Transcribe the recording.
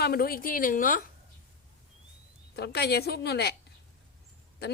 มาดูอีกที่หนึ่งเนาะ ตอนใกล้จะสุกนั่นแหละ